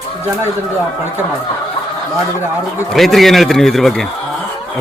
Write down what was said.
ಜನ ಇದನ್ನು ಬಳಕೆ ಮಾಡಬೇಕು. ಮಾಡಿದರೆ ಆರೋಗ್ಯ. ರೈತರಿಗೆ ಏನು ಹೇಳ್ತೀರಿ ನೀವು ಇದ್ರ ಬಗ್ಗೆ?